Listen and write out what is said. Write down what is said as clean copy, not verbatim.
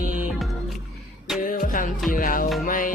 หรือว่าคำที่เราไม่